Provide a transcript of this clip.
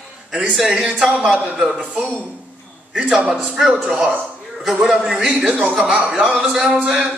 And he said he ain't talking about the food. He's talking about the spiritual heart. Because whatever you eat, it's going to come out. Y'all understand what I'm saying?